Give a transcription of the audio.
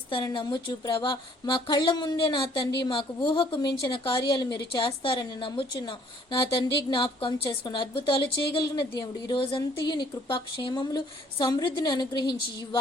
నమ్ముచు ప్రభా, మా కళ్ళ ముందే నా తండ్రి మాకు ఊహకు మించిన కార్యాలు మీరు చేస్తారని నమ్ముచున్నాం. నా తండ్రి, జ్ఞాపకం చేసుకున్న అద్భుతాలు చేయగలిగిన దేవుడు, ఈ రోజంతయు నీ కృపాక్షేమములు సమృద్ధిని అనుగ్రహించి ఈ